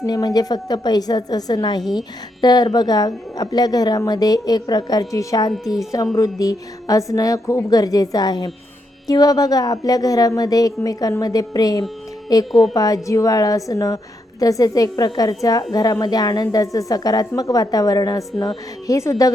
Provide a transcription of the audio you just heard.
म्हणजे फक्त पैसाच असं नाही, तर बघा आपल्या घरामध्ये एक प्रकारची शांती, समृद्धी असणं खूप गरजेचं आहे. किंवा बघा आपल्या घरामध्ये एकमेकांमध्ये प्रेम, एकोपा, जिव्हाळा असणं, तसेच एक प्रकारच्या घरामध्ये आनंदाचं सकारात्मक वातावरण असणं हे सुद्धा.